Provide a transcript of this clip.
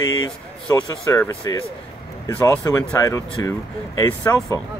Social services is also entitled to a cell phone.